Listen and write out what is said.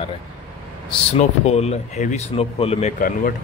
Snowfall heavy snowfall में convert.